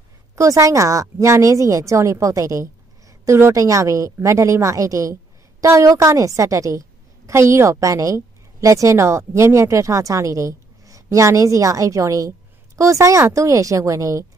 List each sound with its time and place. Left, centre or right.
0.4 s a woman's voice: right